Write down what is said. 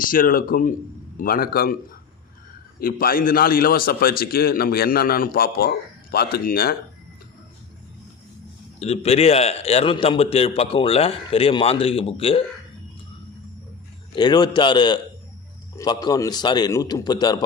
சிஷ்யர்களுக்கும் வணக்கம். இப்போ 5 நாள் இலவச பயிற்சிக்கு நம்ம என்னென்னு பார்ப்போம், பார்த்துக்குங்க. இது பெரிய 257 பக்கம் உள்ள பெரிய மாந்திரிக புக்கு. 76 பக்கம், சாரி 136.